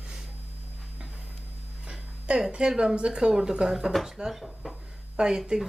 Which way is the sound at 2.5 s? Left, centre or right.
Right.